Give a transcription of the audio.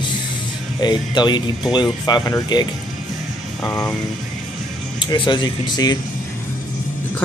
A WD Blue 500 gig. So as you can see, the